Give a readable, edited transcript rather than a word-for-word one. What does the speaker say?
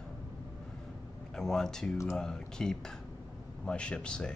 I want to keep my ship safe.